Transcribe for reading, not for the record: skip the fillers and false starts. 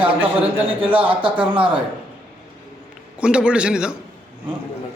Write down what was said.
आतापर्यंत नाही केलं, आता करणार आहे. कोणतं पोलीस स्टेशन इथं?